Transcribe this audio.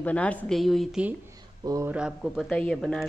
बनारस गई हुई थी और आपको पता ही है बनारस।